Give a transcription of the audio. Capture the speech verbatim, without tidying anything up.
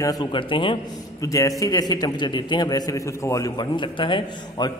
शुरू करते हैं तो जैसे जैसे टेम्परेचर देते हैं वैसे वैसे उसका वॉल्यूम बढ़ने लगता है और।